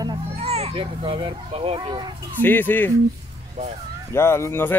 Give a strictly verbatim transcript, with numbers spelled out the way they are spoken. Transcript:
Es cierto que va a haber bajón, digo. Sí, sí. Va. Ya, no sé.